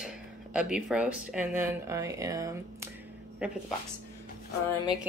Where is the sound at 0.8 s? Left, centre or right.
Centre.